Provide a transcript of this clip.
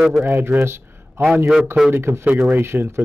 Server address on your Kodi configuration for